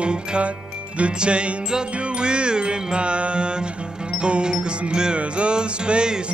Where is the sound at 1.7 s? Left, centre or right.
Right.